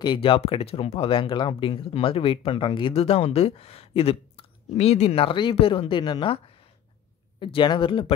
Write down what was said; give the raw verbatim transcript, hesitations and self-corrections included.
Job கிடச்சிரும்பா வாங்கலாம் அப்படிங்கிறது மாதிரி வெயிட் பண்ணுறாங்க. இதுதான் வந்து இது. மீதி நிறைய பேர் வந்து என்னென்னா ஜனவரியில்.